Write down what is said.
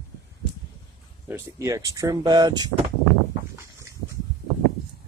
There's the EX trim badge.